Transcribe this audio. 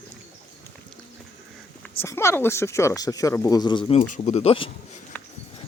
Захмарило ще вчора. Ще вчора було зрозуміло, що буде дощ.